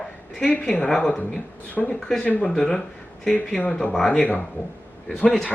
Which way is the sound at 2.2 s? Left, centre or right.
Left.